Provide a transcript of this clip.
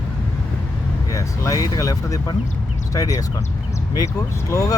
Yes, లైట్గా left తిప్పండి, straight చేసుకోండి. మీకు స్లోగా.